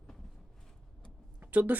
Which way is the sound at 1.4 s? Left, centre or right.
Right.